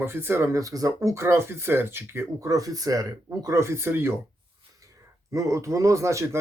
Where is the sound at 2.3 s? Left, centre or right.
Right.